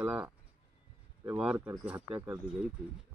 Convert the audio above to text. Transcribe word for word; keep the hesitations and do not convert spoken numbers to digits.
गला पे वार करके हत्या कर दी गई थी।